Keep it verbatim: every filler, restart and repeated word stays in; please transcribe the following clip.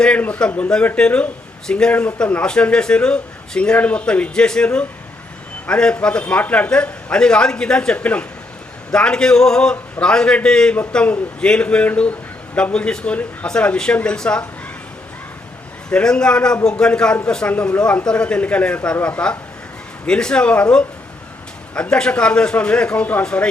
సింగరేణి మొత్తం బొందబెట్టారు, సింగరేణి మొత్తం నాశనం చేశారు, సింగరేణి మొత్తం ఇది చేసారు అనే పద్ధతి మాట్లాడితే అది కాదు గిదని చెప్పినాం. దానికి ఓహో రాజిరెడ్డి మొత్తం జైలుకు పోయిండు డబ్బులు తీసుకొని. అసలు ఆ విషయం తెలుసా? తెలంగాణ బొగ్గుగని కార్మిక సంఘంలో అంతర్గత ఎన్నికలైన తర్వాత గెలిచిన వారు అధ్యక్ష కార్యదర్శుల మీద అకౌంట్ ట్రాన్స్ఫర్.